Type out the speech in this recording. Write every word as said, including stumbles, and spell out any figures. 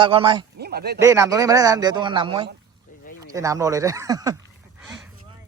ก่อนไหม นี่มาได้ เด้น้ำตรงนี้มาได้นะเดี๋ยวตรงนั้นน้ำไว้ เด้น้ำรอเลยเด้